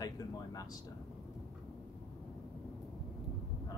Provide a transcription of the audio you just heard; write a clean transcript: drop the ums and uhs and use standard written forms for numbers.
Taken my master. And